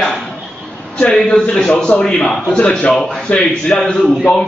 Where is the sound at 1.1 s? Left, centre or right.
Centre.